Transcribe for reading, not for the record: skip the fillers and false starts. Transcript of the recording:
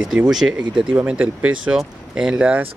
Distribuye equitativamente el peso en las